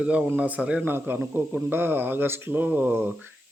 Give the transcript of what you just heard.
ఉన్నా సరే నాకు అనుకోకుండా ఆగస్టులో.